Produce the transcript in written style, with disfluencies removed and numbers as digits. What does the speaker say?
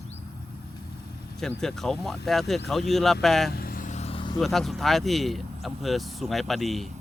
เช่นเทือกเขาเมาะแต่เทือกเขายือลาแป เพื่อทั้งสุดท้ายที่อำเภอสุไหงปาดี